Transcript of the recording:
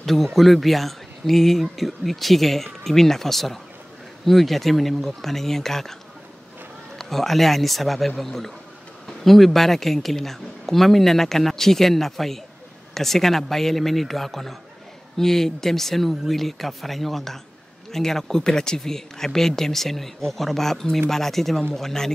Dugukolo bi yan, ni ci kɛ i bɛ nafa sɔrɔ. N y'o jateminɛ min kɛ, kumana n ye n k'a kan. Ɔ, Ala y'a ni sababa bɛ n bolo. N bɛ baara kɛ n kelen na. Kuma min nana ka na cikɛ nafa ye, ka se ka na bayɛlɛmani don a kɔnɔ, n ye denmisɛnninw wele ka fara ɲɔgɔn kan. An kɛra coopérative ye, a bɛɛ ye denmisɛnninw ye. Mɔgɔkɔrɔba min b'a la, a tɛ tɛmɛ mɔgɔ 4.